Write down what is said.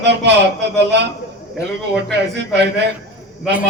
ಸಂದರ್ಭ ಅಂತದಲ್ಲ, ಎಲ್ರಿಗೂ ಹೊಟ್ಟೆ ಹಸಿತಾ ಇದೆ. ನಮ್ಮ.